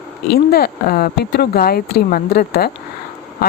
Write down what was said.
இந்த பித்ரு காயத்ரி மந்திரத்தை.